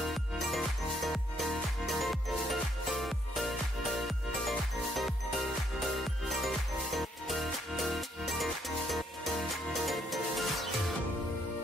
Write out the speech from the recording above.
(no speech)